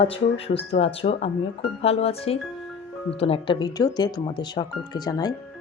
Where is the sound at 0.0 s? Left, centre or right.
Left.